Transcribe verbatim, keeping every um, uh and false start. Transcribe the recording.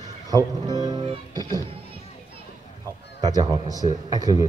好，好，大家好，我们是艾克乐。